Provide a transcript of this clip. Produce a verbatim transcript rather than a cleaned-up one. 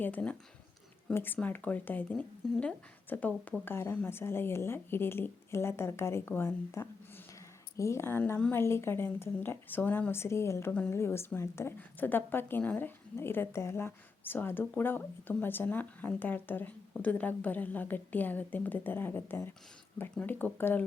ಅದನ್ನು ಮಿಕ್ಸ್ ಮಾಡ್ಕೊಳ್ತಾ ಇದ್ದೀನಿ. ಅಂದರೆ ಸ್ವಲ್ಪ ಉಪ್ಪು, ಖಾರ, ಮಸಾಲೆ ಎಲ್ಲ ಹಿಡೀಲಿ ಎಲ್ಲ ತರಕಾರಿಗೂ ಅಂತ. ಈಗ ನಮ್ಮ ಹಳ್ಳಿ ಕಡೆ ಅಂತಂದರೆ ಸೋನಾ ಮಸೂರಿ ಎಲ್ಲರ ಮನೇಲೂ ಯೂಸ್ ಮಾಡ್ತಾರೆ. ಸೊ ದಪ್ಪ ಅಕ್ಕಿನೂ ಅಂದರೆ ಇರುತ್ತೆ ಅಲ್ಲ, ಸೊ ಅದು ಕೂಡ ತುಂಬ ಜನ ಅಂತ ಇರ್ತಾರೆ, ಉದುದ್ರಾಗಿ ಬರಲ್ಲ, ಗಟ್ಟಿ ಆಗುತ್ತೆ, ಮುದ್ದೆ ಥರ ಆಗುತ್ತೆ ಅಂದರೆ. ಬಟ್ ನೋಡಿ, ಕುಕ್ಕರಲ್ಲಿ.